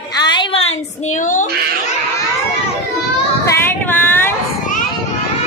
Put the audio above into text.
I once knew fat ones.